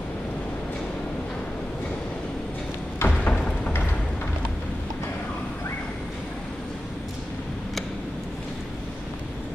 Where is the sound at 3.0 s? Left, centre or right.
Left.